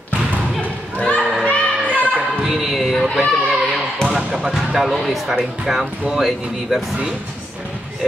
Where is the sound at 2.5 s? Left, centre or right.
Centre.